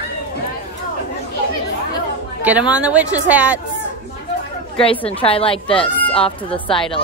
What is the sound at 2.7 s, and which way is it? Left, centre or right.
Speech, centre.